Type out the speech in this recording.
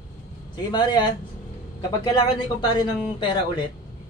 Sige, Mare ah. Kapag kailangan ni kumpare ng pera ulit,